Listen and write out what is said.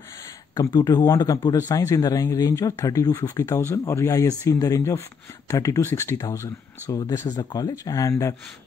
Computer who want a computer science in the range of 30 to 50,000, or ISC in the range of 30 to 60,000. So this is the college, and